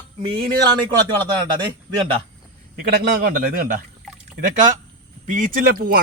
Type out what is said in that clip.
മീനുകളാണ് ഈ കുളത്തിൽ വളർത്താൻ കണ്ടത്. അതെ, ഇത് കണ്ട, ഈ കിടക്കണ കണ്ടല്ലോ, ഇത് കണ്ട, ഇതൊക്കെ പീച്ചിലെ പൂവാണ്.